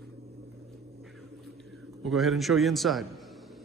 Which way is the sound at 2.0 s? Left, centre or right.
Centre.